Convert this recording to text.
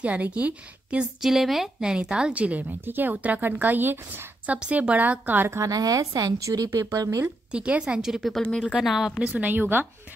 यानी कि किस जिले में? नैनीताल जिले में, ठीक है। उत्तराखंड का ये सबसे बड़ा कारखाना है सेंचुरी पेपर मिल, ठीक है। सेंचुरी पेपर मिल का नाम आपने सुना ही होगा।